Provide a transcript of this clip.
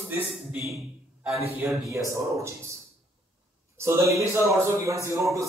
This B and here D as our origins. So the limits are also given 0 to